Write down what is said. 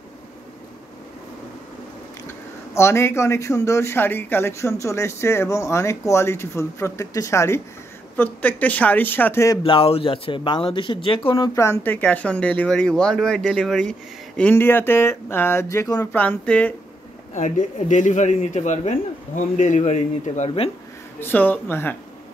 অনেক অনেক সুন্দর শাড়ি কালেকশন চলে এসছে এবং অনেক কোয়ালিটিফুল প্রত্যেকটা শাড়ি, প্রত্যেকটা শাড়ির সাথে ব্লাউজ আছে। বাংলাদেশের যে কোনো প্রান্তে cash on delivery, world wide delivery, ইন্ডিয়াতে যে কোনো প্রান্তে ডেলিভারি নিতে পারবেন, হোম ডেলিভারি নিতে পারবেন। সো হ্যাঁ।